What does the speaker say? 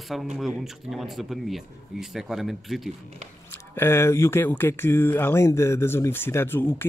O número de alunos que tinham antes da pandemia. E isto é claramente positivo. E o que é que, além das universidades, o que